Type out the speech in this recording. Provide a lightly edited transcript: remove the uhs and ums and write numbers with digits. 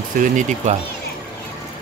ซื้อนี้ดีกว่า